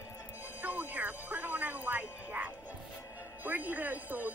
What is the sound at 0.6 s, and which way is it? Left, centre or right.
Music, right.